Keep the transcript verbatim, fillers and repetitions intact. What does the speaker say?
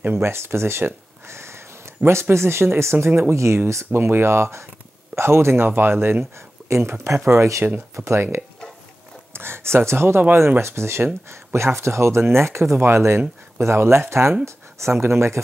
in rest position. Rest position is something that we use when we are holding our violin in preparation for playing it. So to hold our violin in rest position, we have to hold the neck of the violin with our left hand. So I'm going to make a